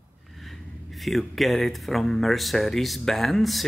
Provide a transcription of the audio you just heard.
If you get it from Mercedes-Benz,